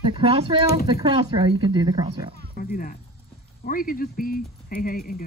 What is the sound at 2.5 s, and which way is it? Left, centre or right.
Speech, left.